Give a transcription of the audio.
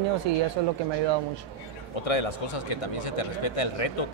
Y eso es lo que me ha ayudado mucho. Otra de las cosas que también se te respeta, el reto.